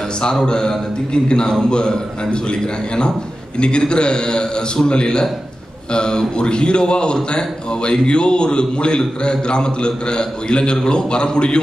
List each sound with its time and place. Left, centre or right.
0.2 s a man's voice: centre
3.5 s a man's voice: left